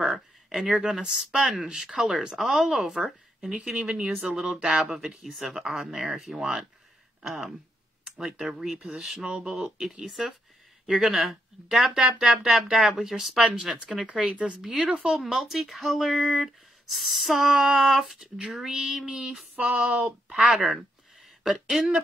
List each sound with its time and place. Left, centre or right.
0.7 s speech: centre
0.9 s speech: centre
1.7 s speech: centre
8.7 s speech: right
9.5 s speech: centre
14.0 s speech: centre
19.5 s speech: right
20.4 s speech: centre